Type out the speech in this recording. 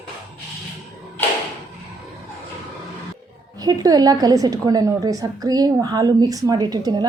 ಹಿಟ್ಟು ಎಲ್ಲ ಕಲಸಿಟ್ಕೊಂಡೆ ನೋಡಿರಿ. ಸಕ್ಕರೆ ಹಾಲು ಮಿಕ್ಸ್ ಮಾಡಿ ಇಟ್ಟಿರ್ತೀನಲ್ಲ.